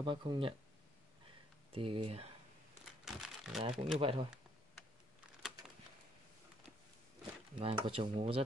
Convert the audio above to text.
Bác không nhận thì giá cũng như vậy thôi. Vàng có chồng hố rất.